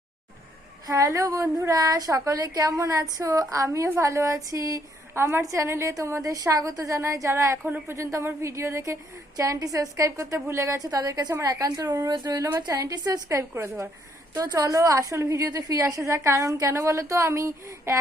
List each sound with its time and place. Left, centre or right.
0.9 s a woman's voice: right
5.1 s a woman's voice: right
12.5 s a woman's voice: right
14.4 s a woman's voice: right